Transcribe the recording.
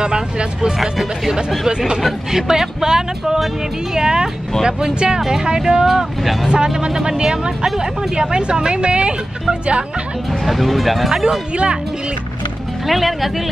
8, 9, 10, 11, 12, 13, 14, 15. Banyak banget followernya dia. Rapunzel, say hi dong. Jangan. Sama teman-teman dia mah. Aduh, emang diapain sama Meme? Oh, jangan. Aduh, jangan. Aduh, gila. Kalian lihat nggak sih?